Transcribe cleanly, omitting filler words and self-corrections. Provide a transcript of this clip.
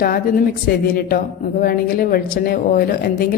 ആദ്യം ഒന്ന് മിക്സ് ചെയ്തേന് കേട്ടോ. നിങ്ങൾക്ക് വേണമെങ്കിൽ വെളിച്ചെണ്ണ ഓയിലോ എന്തെങ്കിലും.